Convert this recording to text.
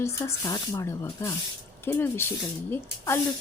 ಕೆಲಸ ಸ್ಟಾರ್ಟ್ ಮಾಡುವಾಗ ಕೆಲವು ವಿಷಯಗಳಲ್ಲಿ ಅಲ್ಲೂ.